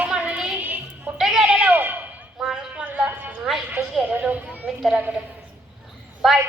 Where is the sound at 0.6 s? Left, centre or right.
Right.